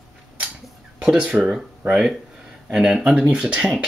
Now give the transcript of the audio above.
Put this through, right? And then underneath the tank.